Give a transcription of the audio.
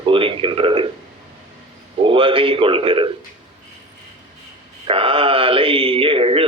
பூரிக்கின்றது, உவகை கொள்கிறது. காலை எழு.